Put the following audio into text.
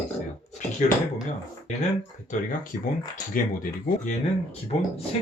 있어요. 비교를 해보면 얘는 배터리가 기본 2개 모델이고 얘는 기본 3개.